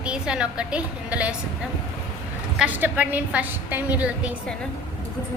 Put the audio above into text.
తీసాను ఒకటి, ఇందులో వేసిద్దాం. కష్టపడి నేను ఫస్ట్ టైం ఇలా తీసాను.